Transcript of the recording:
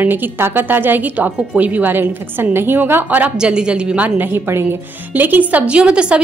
लड़ने की ताकत आ जाएगी, तो आपको कोई भी वायरल इन्फेक्शन नहीं होगा और आप जल्दी जल्दी बीमार नहीं पड़ेंगे। लेकिन सब्जियों में तो सभी।